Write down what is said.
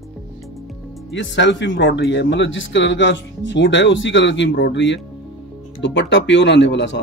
ये self embroidery है, मतलब जिस कलर का सूट है उसी कलर की एम्ब्रॉयडरी है। दुपट्टा प्योर आने वाला साथ।